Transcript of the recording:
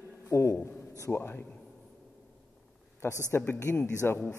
O zu eigen. Das ist der Beginn dieser Rufe.